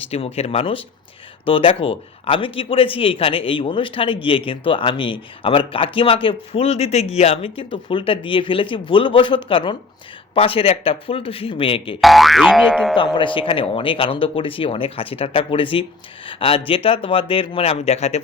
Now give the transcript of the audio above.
মিষ্টি মুখের মানুষ। তো দেখো আমি কি করেছি এইখানে এই অনুষ্ঠানে গিয়ে কিন্তু আমি আমার কাকিমাকে ফুল দিতে গিয়ে আমি কিন্তু ফুলটা দিয়ে ফেলেছি ভুলবশত, কারণ পাশের একটা ফুলটুসি মেয়েকে। এই নিয়ে কিন্তু আমরা সেখানে অনেক আনন্দ করেছি, অনেক হাসি ঠাট্টা করেছি, যেটা তোমাদের মানে আমি দেখাতে।